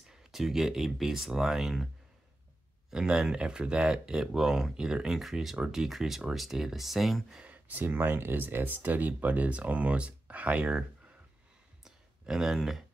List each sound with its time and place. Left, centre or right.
0.1 s speech: centre
2.9 s speech: centre
7.4 s speech: right
11.8 s a sound: centre